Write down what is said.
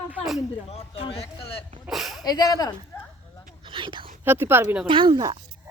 এই জায়গা দাঁড়ান। হ্যাঁ, তুই পারবি না। দাও না।